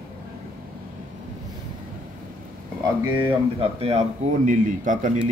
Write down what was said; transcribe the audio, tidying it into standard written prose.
अब आगे हम दिखाते हैं आपको नीली, काका नीली।